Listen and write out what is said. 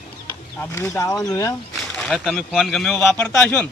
આ બધું તો આવવાનું એમ. હવે તમે ફોન ગમે એવો વાપરતા હશો ને.